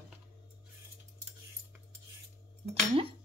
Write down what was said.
អញ្ចឹងណា។